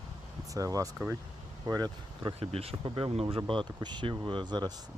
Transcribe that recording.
Це ласковий поряд, трохи більше побив, але вже багато кущів. Зараз.